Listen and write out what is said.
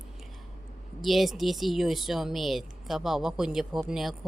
Yes, this is your soulmate. เขาบอกว่าคุณจะพบเนื้อคู่